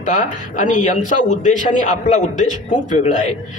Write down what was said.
आणि यांचा उद्देश आणि आपला उद्देश खूप वेगळा आहे.